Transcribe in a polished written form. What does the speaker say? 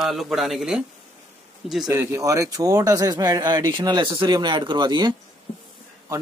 Look बढ़ाने के लिए। ये जी सर। देखिए, और एक छोटा सा इसमें एडिशनल एसेसरी हमने ऐड करवा दी है। और।